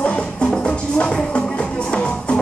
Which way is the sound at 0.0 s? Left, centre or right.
Left.